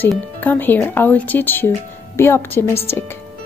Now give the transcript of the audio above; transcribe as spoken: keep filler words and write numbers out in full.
Come here, I will teach you. Be optimistic.